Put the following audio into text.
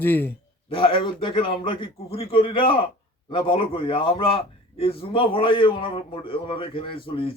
জি। এখন দেখেন আমরা কি কুফরি করি না না ভালো করি? আমরা এই জুমা পড়াইয়ে ওনার এখানে চলিয়েছি।